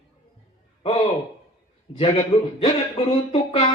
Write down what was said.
हो. जगद्गुरु. जगद्गुरु तुका.